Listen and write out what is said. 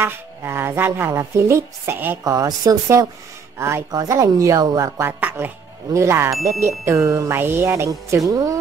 Gian hàng Philips sẽ có siêu sale, có rất là nhiều quà tặng này, như là bếp điện từ, máy đánh trứng.